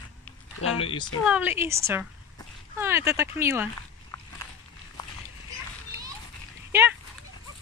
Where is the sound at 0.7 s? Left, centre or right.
Centre.